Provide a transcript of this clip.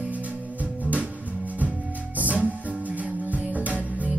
Something heavenly led me.